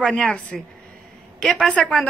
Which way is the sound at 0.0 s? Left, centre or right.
Centre.